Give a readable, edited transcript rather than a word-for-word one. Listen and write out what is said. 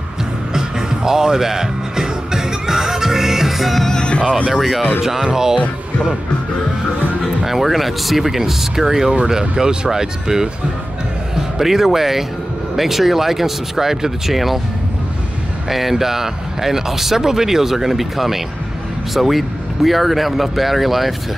All of that. Oh, there we go, John Hull. Hello. And we're gonna see if we can scurry over to Ghost Ride's booth. But either way, make sure you like and subscribe to the channel. And several videos are gonna be coming. So we are gonna have enough battery life to